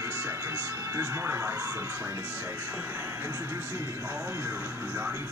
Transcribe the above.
Seconds. There's more to life than playing it safe. Introducing the all-new Naughty.